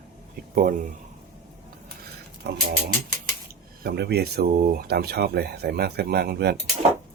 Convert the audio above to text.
พริกป่น หอมๆตามด้วยพระเยซูตามชอบเลยใส่มากแซ่บมากเพื่อนๆ